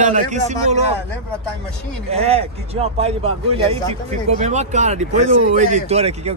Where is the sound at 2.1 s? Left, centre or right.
Right.